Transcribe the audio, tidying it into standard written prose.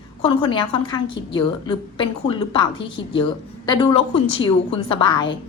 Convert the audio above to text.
คนคนนี้ค่อนข้างคิดเยอะ หรือเป็นคุณหรือเปล่าที่คิดเยอะ แต่ดูแล้วคุณชิลคุณสบาย